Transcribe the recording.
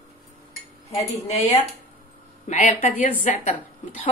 هذه هنايا معلقه ديال الزعتر مطحون.